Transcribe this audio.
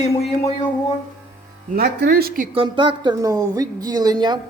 Утримуємо його на кришки контакторного відділення.